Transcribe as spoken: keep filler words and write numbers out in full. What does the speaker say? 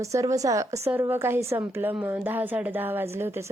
सर्व सा सर्व काही संपलं. मग दहा साडे दहा वाजले होते.